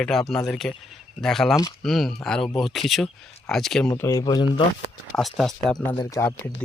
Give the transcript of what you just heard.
এটা আপনাদেরকে দেখালাম। আরও বহুত কিছু। আজকের মতো এই পর্যন্ত। আস্তে আস্তে আপনাদেরকে আপডেট।